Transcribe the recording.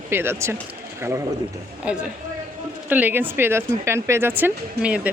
পেয়ে যাচ্ছেন। কালার হবে দুটো। এই যে একটা লেগিংস পেয়ে যাচ্ছেন, প্যান্ট পেয়ে যাচ্ছেন মেয়েদের।